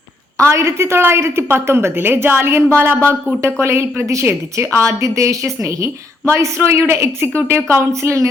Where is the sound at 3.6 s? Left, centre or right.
Right.